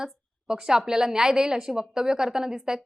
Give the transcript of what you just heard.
पक्ष आपल्याला न्याय देईल अशी वक्तव्य करताना दिसत आहेत.